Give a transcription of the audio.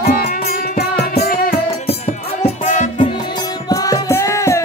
পিতারে আরে দেখিবারে।